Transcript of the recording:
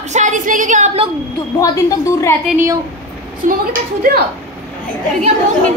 शायद इसलिए क्योंकि आप लोग बहुत दिन तक दूर रहते नहीं हो। सुमो के पैर छूते हो आप? क्योंकि आप लोग।